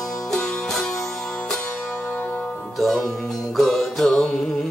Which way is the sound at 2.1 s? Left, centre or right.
Left.